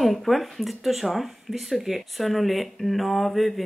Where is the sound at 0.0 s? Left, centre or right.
Centre.